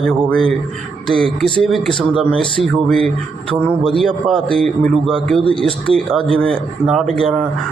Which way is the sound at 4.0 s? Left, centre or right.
Centre.